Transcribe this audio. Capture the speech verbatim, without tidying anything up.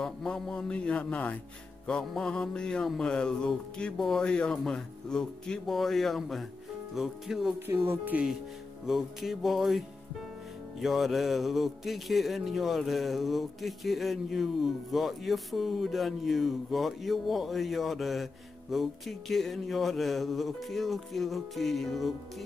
Got my money and I got my honey, I'm a lucky boy, I'm a lucky boy, I'm a lucky, lucky, lucky, lucky boy. You're a lucky kitten, you're a lucky kitten, you got your food and you got your water, you're a lucky kitten, you're a lucky, lucky, lucky, lucky.